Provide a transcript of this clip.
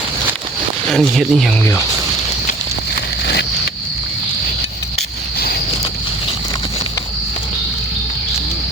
อันนี้เห็ดอีหยังเดียว